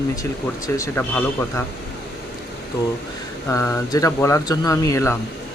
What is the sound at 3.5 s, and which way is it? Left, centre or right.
Speech, centre.